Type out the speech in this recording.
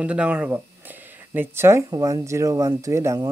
কোনটো ডাঙৰ হ'ব? নিশ্চয় 1012ৱে ডাঙৰ।